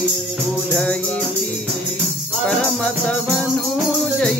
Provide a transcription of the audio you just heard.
ಉದಯಿಸಿ ಪರಮತವನು.